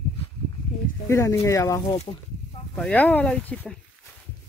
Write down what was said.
Y la niña ya bajó, pues. Para allá va la bichita.